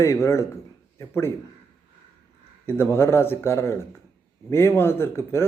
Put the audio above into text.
இவர்களுக்கு எப்படியும் இந்த மகர ராசிக்காரர்களுக்கு மே மாதத்திற்கு பிறகு.